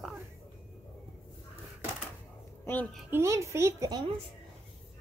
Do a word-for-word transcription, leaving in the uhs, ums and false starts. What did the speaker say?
I mean, you need three things.